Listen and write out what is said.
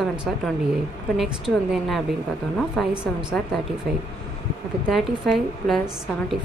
Sevens are 28. இப்போ next வந்து என்ன அப்படின்னு பார்த்தோம்னா 5 sevens are 35. அப்போ 35 ப்ளஸ் 75.